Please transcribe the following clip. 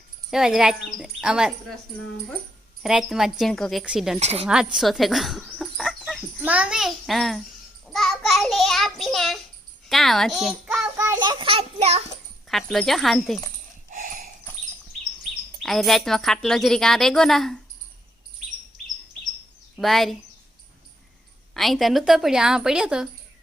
જો આજ રાત અમાર રાતમાં જ ઝીણકો એક્સિડન્ટ થયો, હાદસો થઈ ગયો. મમ્મી. હા. કાકાલે આપીને. કાં વાંચીએ? કાકાલે ખાટલો. ખાટલો જો હાંધે. આ રાતમાં ખાટલો જરીક આ રેગો ના બાર. અહીં તો નતો પડ્યો, આ પડ્યો તો.